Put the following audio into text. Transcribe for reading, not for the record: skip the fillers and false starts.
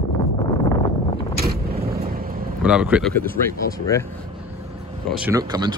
We'll have a quick look at this rake whilst we're here. Got a Chinook coming.